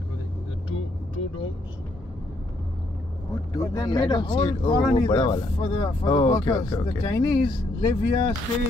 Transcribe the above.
The two domes. What But they made a whole colony there for the workers. The Chinese live here, stay.